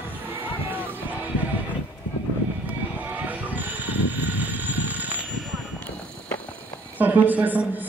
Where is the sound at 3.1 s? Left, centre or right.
Right.